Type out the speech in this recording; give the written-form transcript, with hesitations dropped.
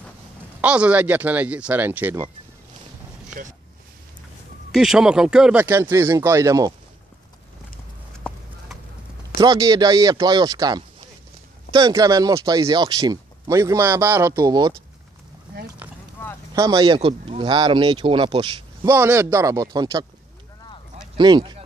Az az egyetlen egy szerencséd van. Kis homokan körbekentrézünk, ajdemo. Tragédia ért, Lajoskám. Tönkrement most a izé aksim. Mondjuk már várható volt. Hát már ilyenkor 3-4 hónapos. Van 5 darab otthon, csak nincs.